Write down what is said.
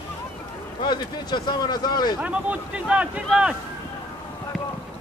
Pazi, Fića samo na zaleđ. Ajmo Vučić, izaći, izaći!